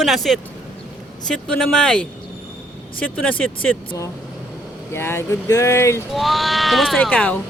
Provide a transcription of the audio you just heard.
Na sit. Sit po na, May. Sit po na, sit, sit. Oh. Yeah, good girl. Wow! Kumusta ikaw?